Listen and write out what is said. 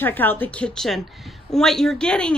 Check out the kitchen. What you're getting